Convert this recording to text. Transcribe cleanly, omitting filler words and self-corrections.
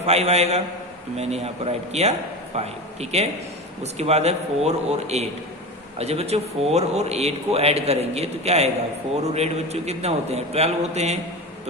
5 आएगा, तो मैंने यहाँ पर ऐड किया 5, ठीक है। उसके बाद है 4 और 8। और जब बच्चों 4 और 8 को ऐड करेंगे तो क्या आएगा, 4 और 8 बच्चों कितने होते हैं, 12 होते हैं। तो